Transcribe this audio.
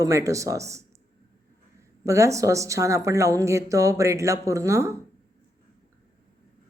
Tomato sauce. बघा, sauce छान आपण लावून घेतो ब्रेडला पूर्ण.